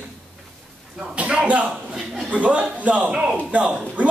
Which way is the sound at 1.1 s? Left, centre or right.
Right.